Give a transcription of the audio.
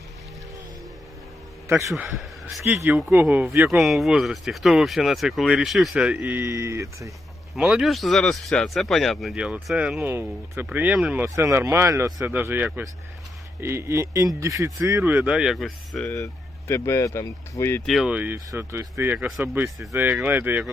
Так що скільки у кого, в якому возрасті, хто вообще на це коли рішився і цей. Молодёжь зараз вся, це понятне діло, це, ну, це приемлемо, це нормально, це даже якось ідентифіцирує, да, якось тебе, там, твоє тіло і все. То есть ти як особистість, це як, знаєте, як.